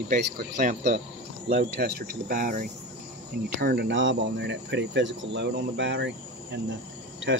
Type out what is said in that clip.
You basically clamp the load tester to the battery and you turn the knob on there and it put a physical load on the battery, and the tester.